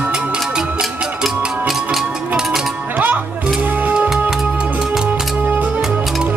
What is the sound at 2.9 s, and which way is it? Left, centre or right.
Music, right.